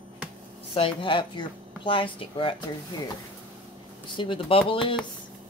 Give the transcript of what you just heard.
Save half your plastic right through here. You see where the bubble is?